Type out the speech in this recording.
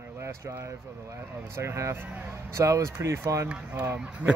Our last drive of the second half. So that was pretty fun.